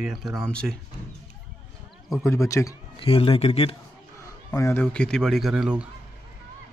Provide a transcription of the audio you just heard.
आराम से। और कुछ बच्चे खेल रहे हैं क्रिकेट और यहाँ देखो खेती बाड़ी कर रहे हैं लोग।